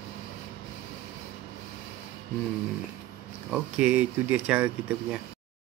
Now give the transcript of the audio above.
Okey, itu dia cara kita punya.